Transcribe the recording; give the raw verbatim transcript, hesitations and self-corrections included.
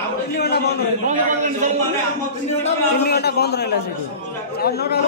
ତିନି ଘଣ୍ଟା ବନ୍ଦ ରହିଲା, ତିନି ଘଣ୍ଟା ବନ୍ଦ ରହିଲା ସେଠି। ସାଢ଼େ ନଅଟା।